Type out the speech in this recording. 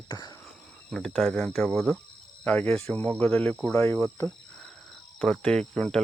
ನಡೀತಾ ಇದೆ ಅಂತ ಹೇಳ್ಬೋದು. ಹಾಗೆ ಶಿವಮೊಗ್ಗದಲ್ಲಿ ಕೂಡ ಇವತ್ತು ಪ್ರತಿ ಕ್ವಿಂಟಲ್.